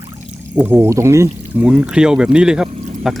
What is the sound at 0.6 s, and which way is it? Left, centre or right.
Speech, centre.